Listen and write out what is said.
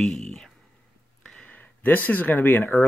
This is going to be an early